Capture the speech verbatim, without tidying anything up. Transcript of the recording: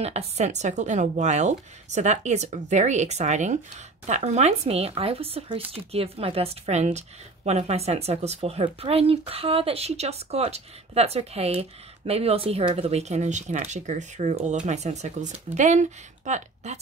A scent circle in a while, so that is very exciting. That reminds me, I was supposed to give my best friend one of my scent circles for her brand new car that she just got, but that's okay. Maybe I'll see her over the weekend and she can actually go through all of my scent circles then, but that's